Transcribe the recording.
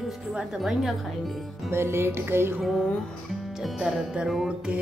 उसके बाद दवाइयाँ खाएंगे। मैं लेट गई हूँ चद्दर वद्दर ओढ़ के।